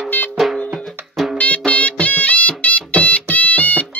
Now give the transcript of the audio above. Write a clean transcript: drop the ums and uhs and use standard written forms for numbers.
(no speech)